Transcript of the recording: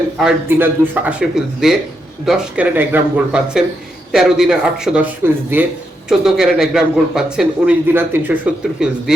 8 দিনার 280 feels দিয়ে 10 carat 1 গ্রাম gold পাচ্ছেন 13 দিনার 810 feels দিয়ে। 14 ক্যারেট 1 গ্রাম গোল্ড পাচ্ছেন 19 দিনার 370 ফিলস দিয়ে।